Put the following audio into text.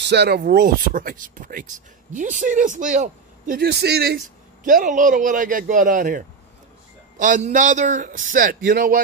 Set of Rolls Royce brakes. Did you see this, Leo? Did you see these? Get a load of what I got going on here. Another set. You know what?